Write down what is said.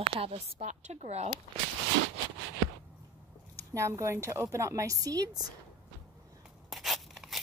Have a spot to grow. Now I'm going to open up my seeds.